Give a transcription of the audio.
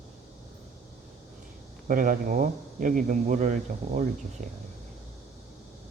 그래가지고 여기도 물을 조금 올려주세요.